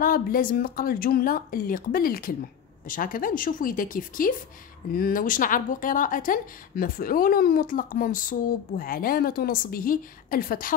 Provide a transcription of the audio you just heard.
لازم نقرا الجملة اللي قبل الكلمة باش هكذا نشوفوا إذا كيف كيف. واش نعربوا قراءة؟ مفعول مطلق منصوب وعلامة نصبه الفتحة.